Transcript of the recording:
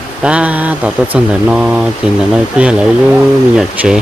Ta tỏ tôi chân để nó thì nó bây giờ lấy lu mình nhớ chế.